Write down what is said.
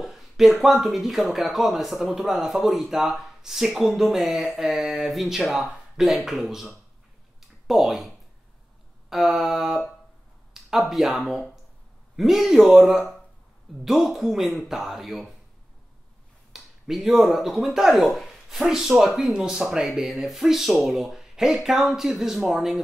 Per quanto mi dicano che la Colman è stata molto brava, la favorita, secondo me vincerà Glenn Close. Poi abbiamo miglior documentario. Miglior documentario, Free Solo, qui non saprei bene. Free Solo, Hale County This Morning.